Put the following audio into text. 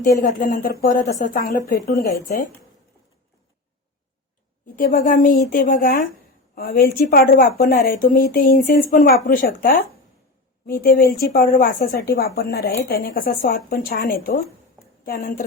तेल घातल्यानंतर परत असं चांगलं फेटून घ्यायचं आहे. इथे बघा, मी इथे बघा वेलची पावडर वापरणार आहे. तुम्ही इथे इन्सेन्स पण वापरू शकता. मी इथे वेलची पावडर वासासाठी वापरणार आहे, त्याने कसा स्वाद पण छान येतो. त्यानंतर.